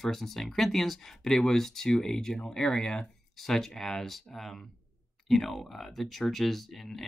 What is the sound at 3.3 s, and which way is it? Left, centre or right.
Speech, centre.